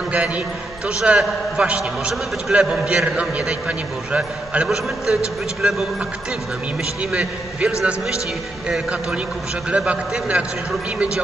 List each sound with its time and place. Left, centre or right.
0.8 s a man's voice: centre
7.0 s a man's voice: centre